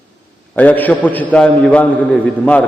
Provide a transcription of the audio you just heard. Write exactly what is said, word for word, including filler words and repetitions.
А якщо почитаємо Євангеліє від Марка,